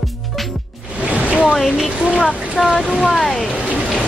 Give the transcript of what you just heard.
โอ้ยมีกุ้ง lobster ด้วย